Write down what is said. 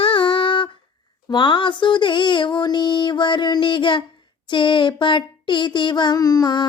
వాసుదేవుని వరునిగా చేపట్టితివమ్మా.